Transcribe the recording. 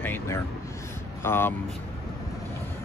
Paint in there.